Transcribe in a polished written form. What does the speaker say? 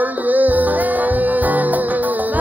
Yeah.